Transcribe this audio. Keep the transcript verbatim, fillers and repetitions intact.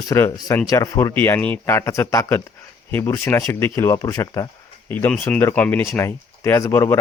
दुसरं संचार फोर्टी आणि टाटाचं ताकद हे बुरशीनाशक देखील वापरू शकता. एकदम सुंदर कॉम्बिनेशन आहे. त्याचबरोबर.